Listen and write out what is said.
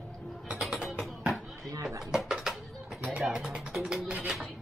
Thứ hai vậy. Để đời thôi.